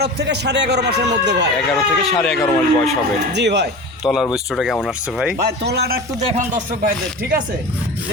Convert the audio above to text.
থেকে 11.5 মাসের মধ্যে ভাই। 11 থেকে 11.5 মাস বয়স হবে। জি ভাই। তলার বৈশিষ্ট্যটা কেমন আসছে ভাই? ভাই, তোলাটা একটু দেখান দর্শক ভাইদের, ঠিক আছে?